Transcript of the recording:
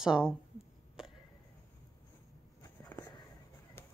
So.